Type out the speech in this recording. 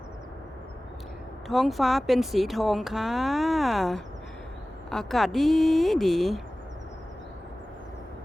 ท้องฟ้าเป็นสีทองค่ะ อากาศดีดี